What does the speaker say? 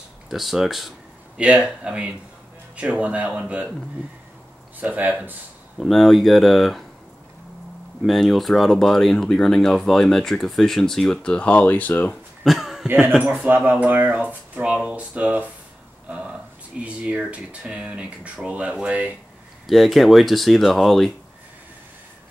That sucks. Yeah, I mean, should have won that one, but stuff happens. Well, now you got a manual throttle body, and he'll be running off volumetric efficiency with the Holley, so. Yeah, no more fly-by-wire, off throttle stuff. It's easier to tune and control that way. Yeah, I can't wait to see the Holley.